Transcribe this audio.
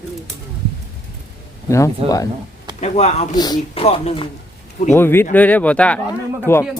เนาะบาด จักว่าเอาขึ้นอีกก้อนหนึ่งผู้ดี โอ้ยวิทย์เลยเด้บ่ตา ท่วม